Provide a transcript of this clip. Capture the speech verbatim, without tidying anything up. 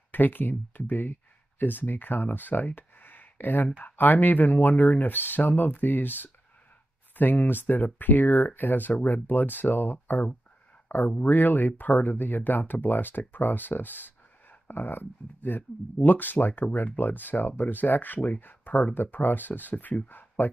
Taking to be is an echonocyte. And I'm even wondering if some of these things that appear as a red blood cell are, are really part of the odontoblastic process. Uh, that looks like a red blood cell, but is actually part of the process. If you like.